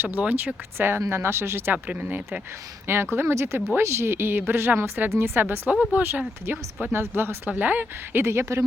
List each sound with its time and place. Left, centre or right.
0.2 s a woman's voice: right
1.7 s speech: right
2.8 s a woman's voice: right
8.2 s speech: right